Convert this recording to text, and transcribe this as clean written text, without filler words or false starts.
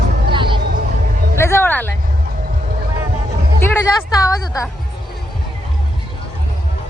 लय जवळ आलाय. तिकडे जास्त आवाज होता.